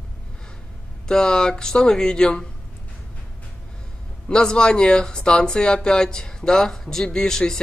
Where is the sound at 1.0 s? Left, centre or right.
Centre.